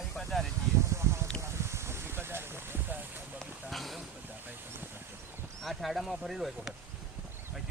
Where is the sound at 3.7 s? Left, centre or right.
Centre.